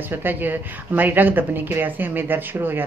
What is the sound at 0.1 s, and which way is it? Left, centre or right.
Speech, right.